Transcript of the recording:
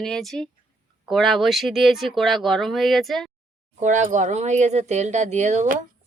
নিয়েছি, কড়া বসিয়ে দিয়েছি, কড়া গরম হয়ে গেছে। কড়া গরম হয়ে গেছে, তেলটা দিয়ে দেবো।